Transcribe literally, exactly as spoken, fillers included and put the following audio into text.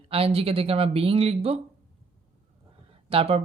আইএনজিকে দেখে আমরা বিইং লিখব। তারপর।